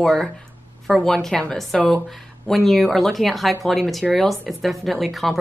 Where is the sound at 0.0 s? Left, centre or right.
Centre.